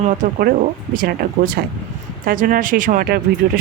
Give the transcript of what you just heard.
মতো করে ও বিছানাটা গোছায়। তার জন্য আর সেই সময়টা ভিডিওটা।